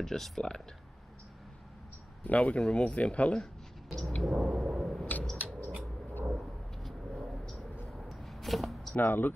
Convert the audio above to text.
Just flat. Now we can remove the impeller. Now look